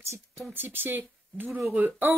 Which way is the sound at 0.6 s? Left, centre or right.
Right.